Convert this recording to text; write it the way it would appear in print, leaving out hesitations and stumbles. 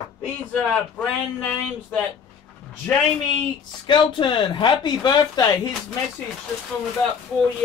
These are brand names that Jamie Skelton, happy birthday. His message just from about 4